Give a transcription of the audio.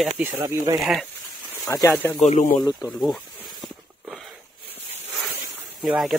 तीसरा भी उरे है। आजा आजा गोलू मोलू तोलू। जो आ गया।